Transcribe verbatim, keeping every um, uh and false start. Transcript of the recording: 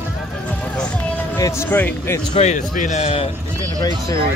It's great. It's great. It's been a it's been a great series.